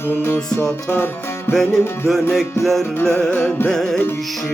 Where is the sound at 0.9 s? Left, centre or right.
Left.